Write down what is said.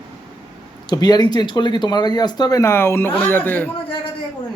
তো bearing change করলে কি তোমার কাছেই আসতে হবে না অন্য কোনো জায়গাতে? যে কোনো জায়গা থেকে করে।